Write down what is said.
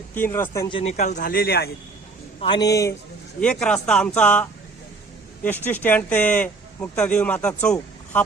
तीन रस्त्यांचे निकाल झालेले आहेत आणि एक रस्ता आमचा ST stand ते मुक्तादेवी माता चौक हा.